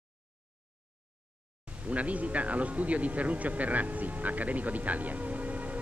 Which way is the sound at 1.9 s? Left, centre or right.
Right.